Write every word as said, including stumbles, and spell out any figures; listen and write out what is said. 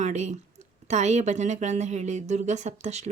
ಮಾಡಿ, ತಾಯಿಯ ಭಜನೆಗಳನ್ನು ಹೇಳಿ, ದುರ್ಗಾ ಸಪ್ತಶ್ಲೋಕ.